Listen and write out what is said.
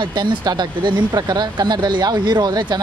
10 start ಆಗ್ತಿದೆ. ನಿಮ್ಮ ಪ್ರಕಾರ ಕನ್ನಡದಲ್ಲಿ ಯಾವ ಹೀರೋ ಹೋದರೆ ಚೆನ್ನಾಗಿ?